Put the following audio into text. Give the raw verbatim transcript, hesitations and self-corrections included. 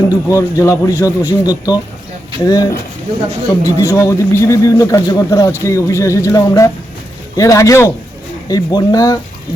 কর, জেলা পরিষদ অসীম দত্ত, এদের সব জিপি সভাপতি, বিজেপির বিভিন্ন কার্যকর্তারা আজকে এই অফিসে এসেছিলাম আমরা। এর আগেও এই বন্যা।